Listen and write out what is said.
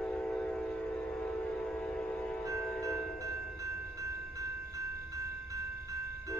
(no speech)